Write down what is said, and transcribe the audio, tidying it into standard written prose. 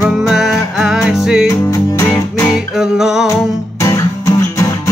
From my eyes, say, leave me alone.